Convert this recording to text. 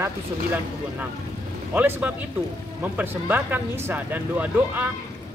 1996. Oleh sebab itu, mempersembahkan misa dan doa-doa.